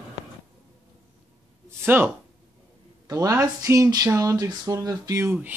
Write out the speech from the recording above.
So, the last team challenge exploded a few